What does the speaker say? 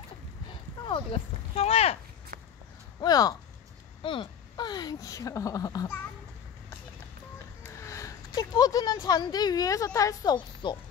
형아 어디 갔어? 형아! 뭐야? 응. 아, 귀여워. 킥보드는 잔디 위에서 탈 수 없어.